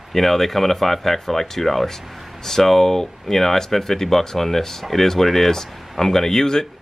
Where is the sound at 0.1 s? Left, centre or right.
Centre.